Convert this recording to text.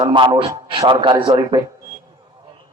মানুষ সরকারি জরিপে।